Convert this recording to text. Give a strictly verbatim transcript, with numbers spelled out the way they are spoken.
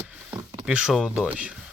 Пішов дощ.